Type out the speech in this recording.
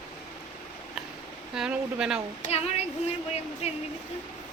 হ্যাঁ, উঠবে না ও। আমার ওই ঘুমের বড়ি উঠে দিবি।